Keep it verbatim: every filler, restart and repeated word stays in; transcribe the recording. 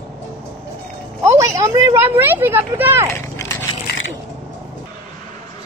Oh wait, I'm, I'm racing, I forgot.